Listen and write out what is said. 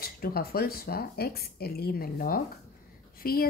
Du har fuld svar X er lige med log 4.